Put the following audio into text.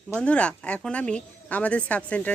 বন্ধুরা, এখন আমি আমাদের সাব সেন্টার।